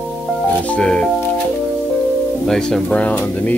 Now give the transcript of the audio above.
And it said nice and brown underneath.